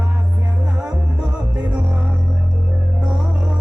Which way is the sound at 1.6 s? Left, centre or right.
Right.